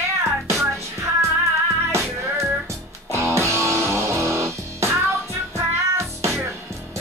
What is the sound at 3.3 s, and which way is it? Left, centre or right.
Music, right.